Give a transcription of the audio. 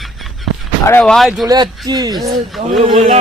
আরে ভাই, চলে যাচ্ছি।